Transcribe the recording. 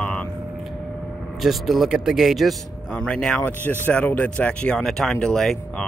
Just to look at the gauges. Right now it's just settled. It's actually on a time delay.